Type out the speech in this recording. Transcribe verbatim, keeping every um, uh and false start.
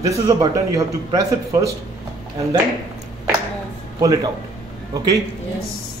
This is a button, you have to press it first and then pull it out. Okay? Yes.